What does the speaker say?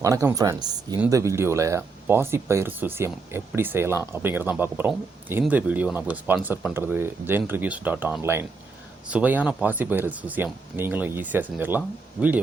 வணக்கம் ஃப்ரெண்ட்ஸ், இந்த வீடியோவில் பாசிப்பயிர் சுசியம் எப்படி செய்யலாம் அப்படிங்கிறதான் பார்க்க போகிறோம். இந்த வீடியோ நமக்கு ஸ்பான்சர் பண்ணுறது genreviews.online. சுவையான பாசிப்பயிறு சுசியம் நீங்களும் ஈஸியாக செஞ்சிடலாம். வீடியோ.